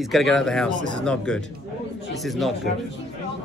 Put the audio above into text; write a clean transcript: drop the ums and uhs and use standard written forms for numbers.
He's got to get out of the house. This is not good. This is not good.